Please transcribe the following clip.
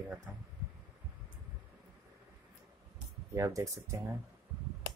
दिखाता हूँ, ये आप देख सकते हैं।